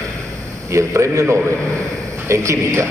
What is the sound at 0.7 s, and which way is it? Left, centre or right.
A man's voice, right.